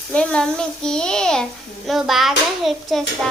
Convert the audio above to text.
మీ మమ్మీకి నువ్వు బాగా హెల్ప్ చేస్తావు.